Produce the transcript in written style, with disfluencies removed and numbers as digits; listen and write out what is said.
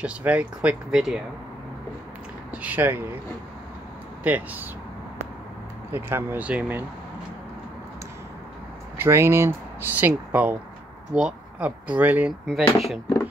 Just a very quick video to show you this. The camera zoom in. Draining sink bowl. What a brilliant invention.